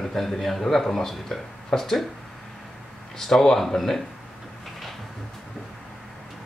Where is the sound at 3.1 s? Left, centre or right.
Centre.